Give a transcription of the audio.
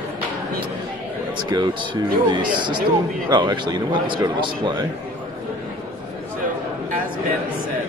Let's go to the system. Oh, actually, you know what? Let's go to display. So, as Ben said,